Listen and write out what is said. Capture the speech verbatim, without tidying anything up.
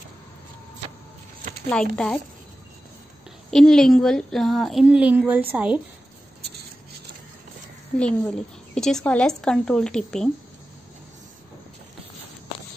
like that in lingual, uh, in lingual side, lingually, which is called as control tipping.